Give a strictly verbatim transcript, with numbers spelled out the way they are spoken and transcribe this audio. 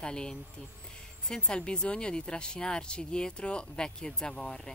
talenti, senza il bisogno di trascinarci dietro vecchie zavorre.